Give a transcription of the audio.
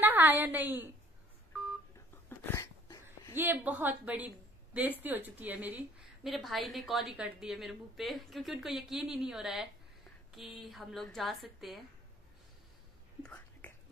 नहाया नहीं। ये बहुत बड़ी बेइज्जती हो चुकी है मेरी। मेरे भाई ने कॉल ही कर दी है मेरे मुंह पे, क्योंकि उनको यकीन ही नहीं हो रहा है कि हम लोग जा सकते हैं।